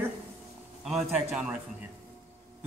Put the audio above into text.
I'm going to attack John right from here.